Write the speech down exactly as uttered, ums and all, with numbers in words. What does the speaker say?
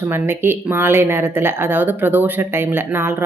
அன்னைக்கு மாலை நேரத்தில், அதாவது பிரதோஷ டைமில் நாலரை.